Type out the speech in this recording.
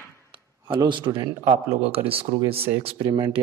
Hello student, आप लोग अगर स्क्रू गेज से एक्सपेरिमेंट।